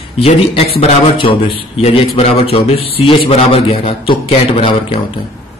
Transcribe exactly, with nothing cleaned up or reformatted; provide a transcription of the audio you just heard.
यदि x बराबर चौबीस, यदि x बराबर चौबीस, सी एच बराबर ग्यारह, तो कैट बराबर क्या होता है?